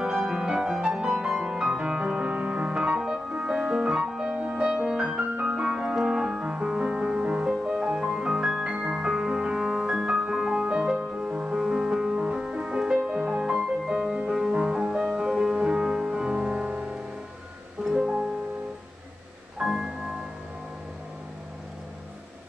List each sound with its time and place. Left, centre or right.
0.0 s music: centre
17.8 s music: centre
19.6 s music: centre